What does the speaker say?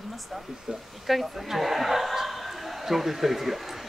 1ヶ月。ちょうど1ヶ月ぐらい。